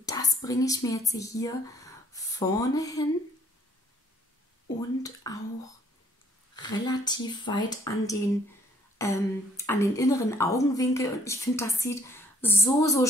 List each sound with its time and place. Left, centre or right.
0.0 s speech: centre
4.7 s speech: centre
6.5 s speech: centre
8.9 s a sound: centre
9.7 s speech: centre